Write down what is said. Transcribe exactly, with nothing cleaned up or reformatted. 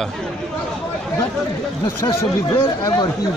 But necessarily wherever he.